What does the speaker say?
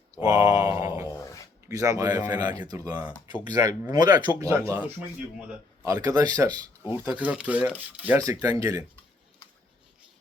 Wow. Güzel durdu ha. Baya felaket durdu ha. Çok güzel. Bu model çok güzel. Vallahi. Çok hoşuma gidiyor bu model. Arkadaşlar, Uğur Takı Tattoo'ya gerçekten gelin.